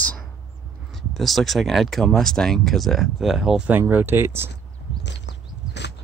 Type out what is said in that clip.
This looks like an Edco Mustang because that whole thing rotates.